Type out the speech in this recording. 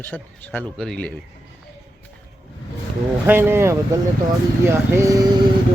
છે ને ચાલુ કરી લેવી. તો હે ને હવે ગલ્લે તો આવી ગયા હે. જો.